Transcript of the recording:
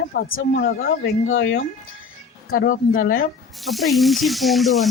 பச்சை மிளகா, வெங்காயம், கருவேப்பந்தழை, அப்புறம் இஞ்சி பூண்டு.